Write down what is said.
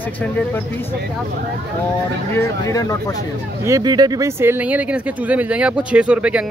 600 पर पीस और breeder not for sale. ये ब्रीडर भी भाई सेल नहीं है, लेकिन इसके चूजे मिल जाएंगे आपको 600 रुपये के।